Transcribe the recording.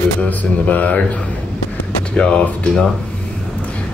With us in the bag to go after dinner.